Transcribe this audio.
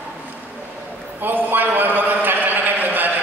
Ong kumwail wahnpoaron kalkanak me pahn